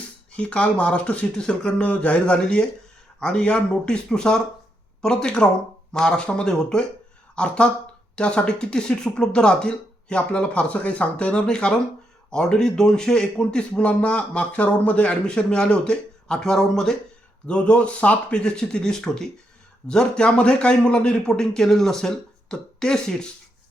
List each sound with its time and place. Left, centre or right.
0.3 s speech: left
1.4 s a man's voice: centre
17.4 s a man's voice: left